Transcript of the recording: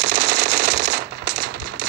(no speech)